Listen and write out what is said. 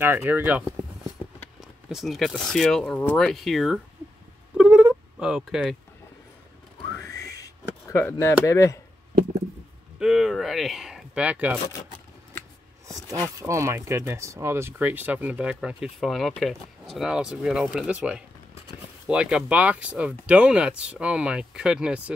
All right, here we go. This one's got the seal right here. Okay. Cutting that, baby. Alrighty, back up. Stuff, oh my goodness. All this great stuff in the background keeps falling. Okay, so now it looks like we gotta open it this way. Like a box of donuts. Oh my goodness.